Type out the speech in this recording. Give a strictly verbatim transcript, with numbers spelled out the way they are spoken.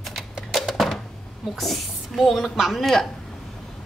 Một muỗng nước mắm nữa.